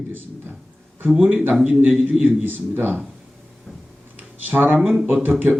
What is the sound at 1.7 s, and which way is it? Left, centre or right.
Speech, right.